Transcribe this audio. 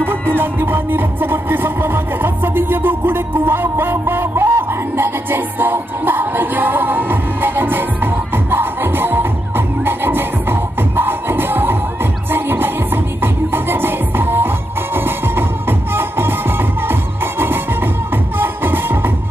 లాంటి వాణ్ణి రెచ్చగొట్టి సంపమాక సత్సదీయదు కుడెక్కువా వా వా వా. పండగ చేసుకో బాబయ్యో, పండగ చేసుకో బాబయ్యో, పండగ చేసుకో బాబయ్యో, వెచ్చని వయసుని విందుగా చేసుకో.